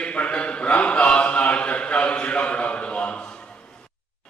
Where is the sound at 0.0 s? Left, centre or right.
Left.